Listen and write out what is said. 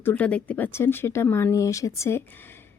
পুতুলটা দেখতে পাচ্ছেন সেটা মা নিয়ে এসেছে।